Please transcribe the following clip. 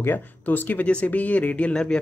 गया, तो उसकी वजह से भी ये रेडियल नर्व या